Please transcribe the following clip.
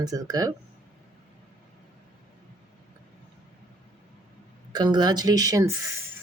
இருக்கு. கங்க்ராச்சுலேஷன்ஸ்.